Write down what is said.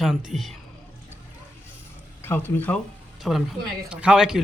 শান্তি। খাও, তুমি খাও, তারপর আমি খাও। তুমি আগে খাও। খাও, একই।